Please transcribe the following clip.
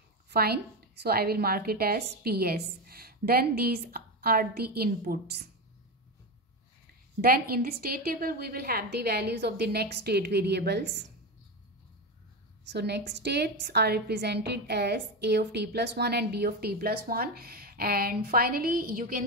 Fine. So I will mark it as PS. Then these are the inputs. Then in the state table, we will have the values of the next state variables. So next states are represented as A of t plus 1 and B of t plus 1. And finally, you can